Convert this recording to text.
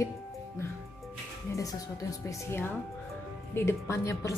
Nah, ini ada sesuatu yang spesial di depannya.